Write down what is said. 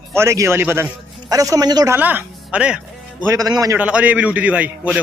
और एक ये वाली पतंग, अरे उसका मंजा तो उठा ला, अरे वो वाली पतंग का मंजा उठा ला। और ये भी लूटी थी भाई, वो देखो।